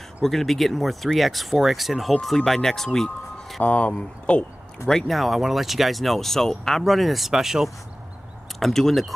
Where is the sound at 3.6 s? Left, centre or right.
Left.